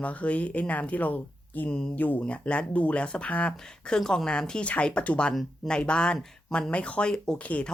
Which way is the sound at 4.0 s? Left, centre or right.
Centre.